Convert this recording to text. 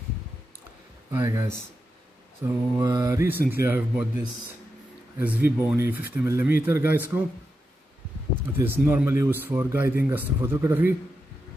Hi guys, so recently I have bought this SVBONY 50mm guide scope. It is normally used for guiding astrophotography.